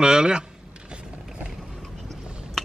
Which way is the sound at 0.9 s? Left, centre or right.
Centre.